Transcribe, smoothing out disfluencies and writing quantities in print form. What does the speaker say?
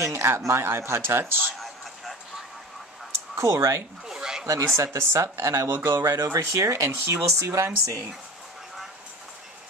At my iPod Touch. Cool, right? Let me set this up and I will go right over here and he will see what I'm seeing.